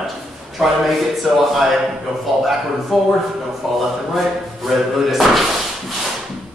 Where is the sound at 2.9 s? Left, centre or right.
Centre.